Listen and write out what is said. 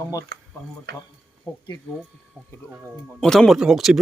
ทั้งหมดครับ 6-7 รูป 6-7 โอ้โห โอ้ทั้งหมด 60